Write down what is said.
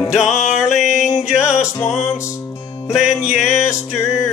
Darling, just once, let yesterday.